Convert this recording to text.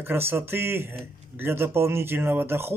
Красоты, для дополнительного дохода.